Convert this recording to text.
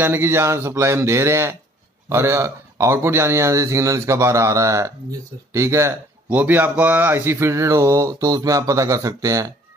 यानी कि जहाँ सप्लाई हम दे रहे हैं और आउटपुट यानी यहाँ से सिग्नल इसका बाहर आ रहा है। Yes sir. ठीक है, वो भी आपका आईसी फीडेड हो तो उसमें आप पता कर सकते हैं।